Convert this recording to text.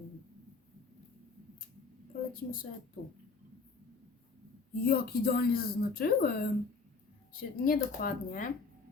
Polecimy sobie tu. Jak idealnie zaznaczyłem. Niedokładnie.